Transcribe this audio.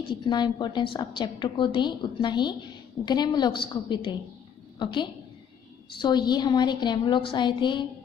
जितना इम्पोर्टेंस आप चैप्टर को दें उतना ही ग्रामोलॉग्स को भी दें। ओके, सो ये हमारे ग्रामोलॉग्स आए थे।